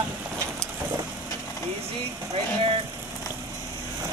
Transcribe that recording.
Easy, right there.